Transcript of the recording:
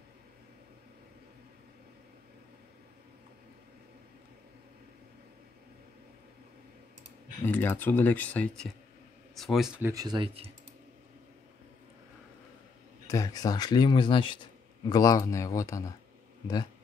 Или отсюда легче зайти. Свойств легче зайти. Так, зашли мы, значит. Главное, вот она, да?